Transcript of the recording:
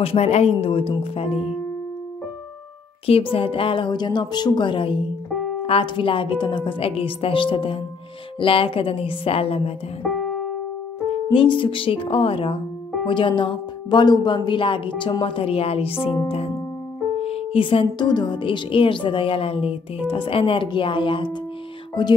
Most már elindultunk felé. Képzeld el, ahogy a nap sugarai átvilágítanak az egész testeden, lelkeden és szellemeden. Nincs szükség arra, hogy a nap valóban világítson materiális szinten, hiszen tudod és érzed a jelenlétét, az energiáját, hogy